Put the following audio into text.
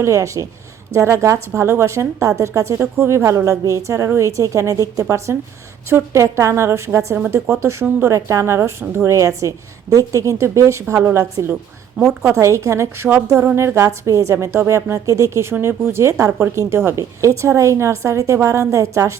চলে আসে। যারা গাছ ভালোবাসেন তাদের কাছে তো খুবই ভালো লাগবে। এছাড়া রয়েছে এখানে দেখতে পাচ্ছেন ছোট্ট একটা আনারস গাছের মধ্যে কত সুন্দর একটা আনারস ধরে আছে, দেখতে কিন্তু বেশ ভালো লাগছিল। মোট কথা এইখানে সব ধরনের গাছ পেয়ে যাবেন, তবে আপনাকে দেখে শুনে বুঝে তারপর কিনতে হবে। এছাড়া এই নার্সারিতে বারান্দায় চাষ।